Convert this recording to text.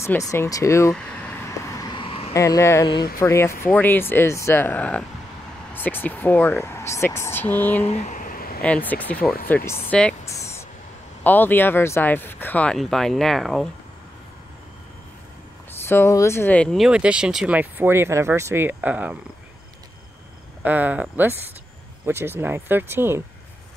Missing 2. And then for the F40s is 6416 and 6436. All the others I've caught by now. So this is a new addition to my 40th anniversary list, which is 913.